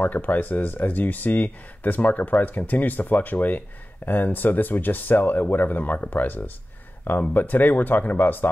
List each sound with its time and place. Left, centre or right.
0.0 s speech: left